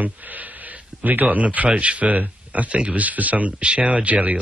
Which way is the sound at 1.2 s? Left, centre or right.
Right.